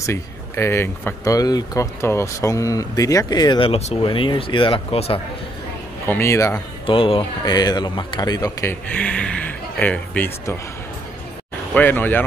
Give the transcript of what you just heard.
Sí, en factor costo son, diría que de los souvenirs y de las cosas, comida, todo, de los más caritos que he visto. Bueno, ya no.